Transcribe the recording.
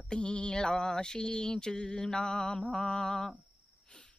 Tig los sib ntsws no mog.